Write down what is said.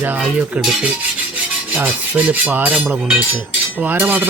ചായയൊക്കെ എടുത്ത് അസൽ പാര നമ്മളെ മുന്നിട്ട്. പാര മാത്രം.